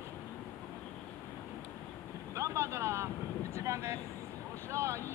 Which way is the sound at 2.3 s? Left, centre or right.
Right.